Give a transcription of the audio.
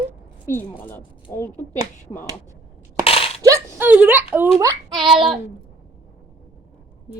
1 manat. Oldu 5 manat. Gəl özümə, özümə əla.